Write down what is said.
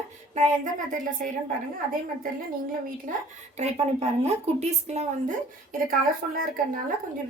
நான் எந்த மெத்தடில் செய்கிறேன்னு பாருங்கள். அதே மெத்தடில் நீங்களும் வீட்டில் ட்ரை பண்ணி பாருங்கள். குட்டீஸ்க்கெலாம் வந்து இது கலர்ஃபுல்லாக இருக்கிறதுனால கொஞ்சம்.